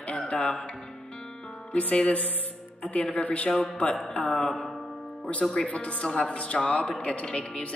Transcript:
And we say this at the end of every show, but we're so grateful to still have this job and get to make music.